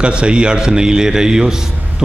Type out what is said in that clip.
का सही अर्थ नहीं ले रही हो।